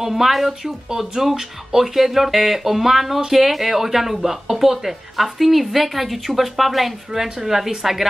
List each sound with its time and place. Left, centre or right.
0.0 s speech: centre